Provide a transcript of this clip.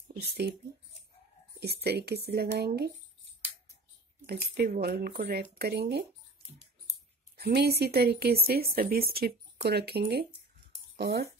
उसे भी इस तरीके से लगाएंगे। इस पे वॉलन को रैप करेंगे। हमें इसी तरीके से सभी स्ट्रिप को रखेंगे और।